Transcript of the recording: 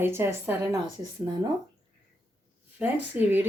Try చేస్తారని ఆశిస్తున్నాను. Friends, ఈ వీడియో.